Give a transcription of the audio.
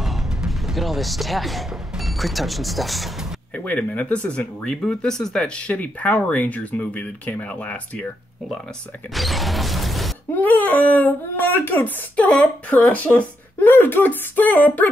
Look at all this tech. Quit touching stuff. Hey, wait a minute, this isn't Reboot, this is that shitty Power Rangers movie that came out last year. Hold on a second. No! Make it stop, Precious! Make it stop!